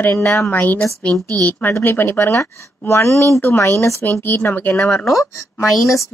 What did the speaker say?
என்ன? -28. மல்டிப்ளை பண்ணி பாருங்க. 1 இன்டூ -28 நமக்கு என்ன வரணும்? மைனஸ்.